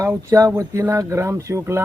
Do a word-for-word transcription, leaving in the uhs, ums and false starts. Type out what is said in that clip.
गावच्या वतीनं ग्रामसेवकला.